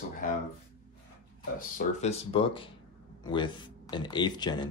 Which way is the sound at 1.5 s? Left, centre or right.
Left.